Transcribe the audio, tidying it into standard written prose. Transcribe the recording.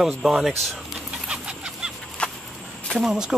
Comes Bonix. Come on, let's go,